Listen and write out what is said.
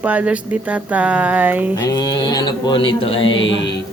Father's Day, tatay. Ang ano po nito ay.